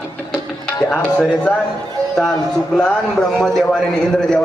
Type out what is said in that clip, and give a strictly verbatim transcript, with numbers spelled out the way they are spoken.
त्या अप्सरेचा ताल चुकला आणि ब्रह्मदेवाने आणि इंद्रदेवाने.